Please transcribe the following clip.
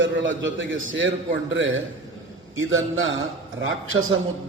ಜೊತೆಗೆ ಸೇರಿಕೊಂಡ್ರೆ ಇದನ್ನ ರಾಕ್ಷಸ ಮುದ್ದೆ.